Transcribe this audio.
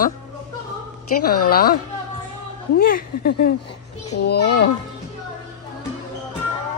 Cái hàng ló. Wow.